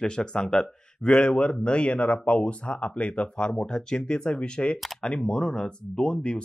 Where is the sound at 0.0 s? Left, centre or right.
Left.